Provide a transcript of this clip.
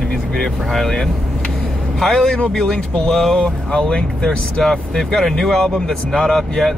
Music video for Hylian. Hylian will be linked below. I'll link their stuff. They've got a new album that's not up yet.